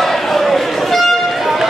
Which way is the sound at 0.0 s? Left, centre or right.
Centre.